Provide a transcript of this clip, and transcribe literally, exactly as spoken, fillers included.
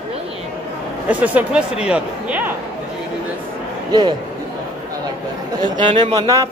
Brilliant. It's the simplicity of it. Yeah. Did you do this? Yeah. I like that. And, and in Monopoly.